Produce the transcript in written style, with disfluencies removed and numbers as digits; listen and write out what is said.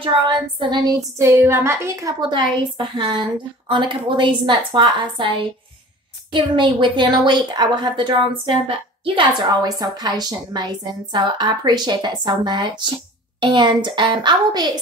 Drawings that I need to do. I might be a couple days behind on a couple of these, and that's why I say give me within a week, I will have the drawings done. But you guys are always so patient and amazing, so I appreciate that so much. And I will be